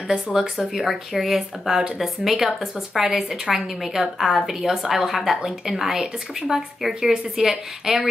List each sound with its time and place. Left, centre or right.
0.1 s speech: centre